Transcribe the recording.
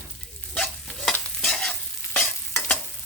(no speech)